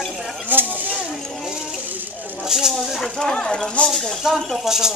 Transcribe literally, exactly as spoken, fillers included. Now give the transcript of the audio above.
Compartimos este son el honor del santo patrón.